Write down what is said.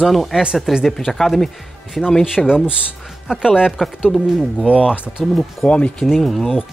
Essa é a 3D Print Academy e finalmente chegamos àquela época que todo mundo gosta, todo mundo come que nem louco.